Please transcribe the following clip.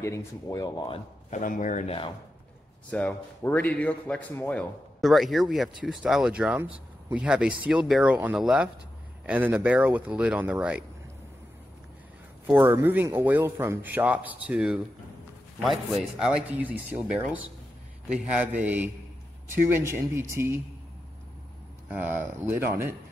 Getting some oil on that I'm wearing now. So we're ready to go collect some oil. So right here we have two style of drums. We have a sealed barrel on the left and then a barrel with a lid on the right. For moving oil from shops to my place, I like to use these sealed barrels. They have a 2-inch NPT lid on it.